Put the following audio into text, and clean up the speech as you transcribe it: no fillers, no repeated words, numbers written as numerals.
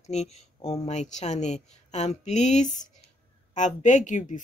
On my channel. And please, I beg you.